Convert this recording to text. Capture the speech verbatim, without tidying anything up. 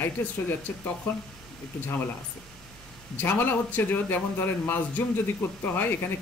Lightest হয়ে যাচ্ছে, তখন একটু ঝামেলা আছে। ঝামেলা হচ্ছে যে যেমন ধরেন মাজজুম যদি করতে হয়, এখানে।